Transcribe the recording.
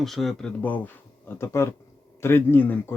Що я придбав, а тепер 3 дні ним.